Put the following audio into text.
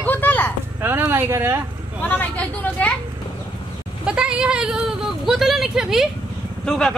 गोतला। कौन माई करे? कोना माई के दोनों के बताइए है गोतला नहीं अभी। तू का?